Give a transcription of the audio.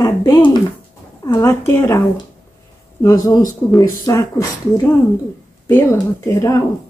Bem a lateral. Nós vamos começar costurando pela lateral.